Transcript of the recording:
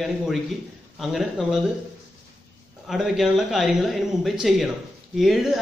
കോഴിക്ക് അങ്ങനെ നമ്മളത് അട വയ്ക്കാനുള്ള കാര്യങ്ങൾ അതിന് മുമ്പേ ചെയ്യണം. 7.